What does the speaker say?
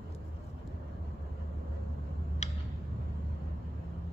(no speech)